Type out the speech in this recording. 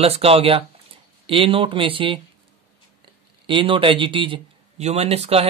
Plus का हो गया, ए नोट में से A naught as it is, yo minus का।